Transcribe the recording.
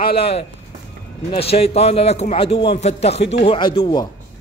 إن الشيطان لكم عدوا فاتخذوه عدوا.